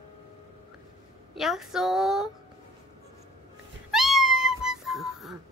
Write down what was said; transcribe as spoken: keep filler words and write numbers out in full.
약속.